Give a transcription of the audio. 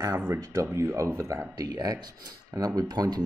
average W over that dx, and that we're pointing